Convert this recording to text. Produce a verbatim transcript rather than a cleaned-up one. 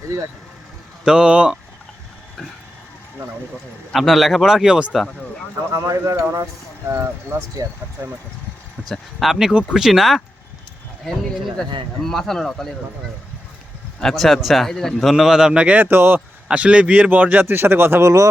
তো আপনার লেখাপড়ার কি অবস্থা? আমার এবার honours last year, আর ছয় মাস আছে। আচ্ছা, আপনি খুব খুশি না? এমনি এমনি মাথা নড়াও তাহলে হবে। আচ্ছা আচ্ছা, ধন্যবাদ আপনাকে। তো আসলে বিয়ের বরযাত্রীর সাথে কথা বলবো।